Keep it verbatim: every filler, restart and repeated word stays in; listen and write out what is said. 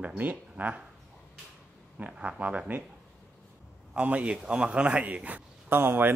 แบบนี้นะ เนี่ยหักมาแบบนี้ เอามาอีกเอามาข้างหน้าอีกต้องเอาไว้